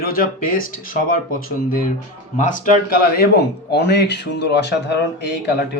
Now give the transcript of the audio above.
ফিরোজা paste সবার পছন্দের mustard colour এবং অনেক সুন্দর অসাধারণ এই কালারটি।